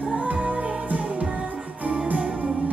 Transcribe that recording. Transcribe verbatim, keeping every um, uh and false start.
버리지 마. 그대.